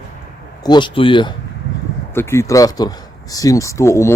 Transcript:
Коштує такий трактор 7100 умовно.